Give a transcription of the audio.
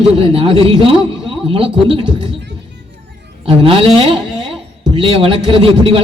சொல்றேன், நாகரிகம் நம்மளை கொண்டுகிட்டு இருக்கு. அதனால பிள்ளைய வளர்க்கறது எப்படி?